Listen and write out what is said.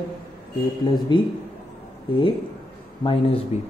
A plus B, A minus B.